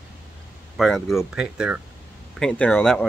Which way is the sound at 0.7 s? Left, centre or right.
Centre.